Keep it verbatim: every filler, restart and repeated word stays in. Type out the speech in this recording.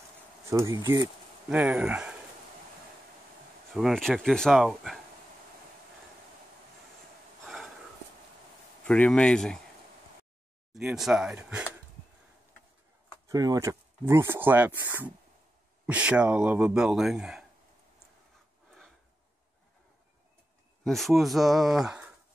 So we can get there. So we're gonna check this out. Pretty amazing. The inside. Pretty much a roof collapse shell of a building. This was uh.